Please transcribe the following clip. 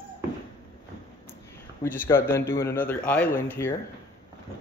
We just got done doing another island here.